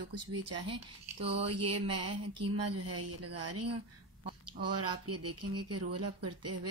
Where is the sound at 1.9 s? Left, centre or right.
Right.